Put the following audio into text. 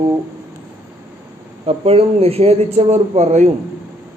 അപ്പോഴും നിഷേധിച്ചവർ പറയും.